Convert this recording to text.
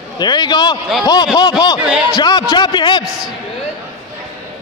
There you go. Pull, pull, pull. Drop your hips.